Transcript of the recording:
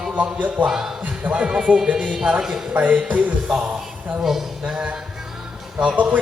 ร้องเยอะกว่า แต่ว่าน้องฟุกเดี๋ยวมีภารกิจไปที่อื่นต่อ ครับผม นะฮะเราก็คุย